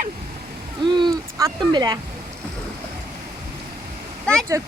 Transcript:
Attım bile. Gökçe.